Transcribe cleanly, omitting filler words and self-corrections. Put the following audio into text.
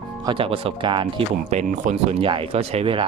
เพราะจากประสบการณ์ที่ผมเป็นคนส่วนใหญ่ก็ใช้เวลา